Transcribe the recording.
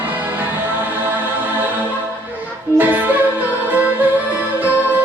На святого.